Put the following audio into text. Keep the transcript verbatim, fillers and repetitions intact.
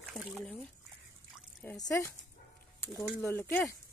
कर लेंगे ऐसे धुल धुल के।